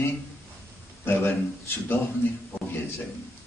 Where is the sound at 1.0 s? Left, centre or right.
Left.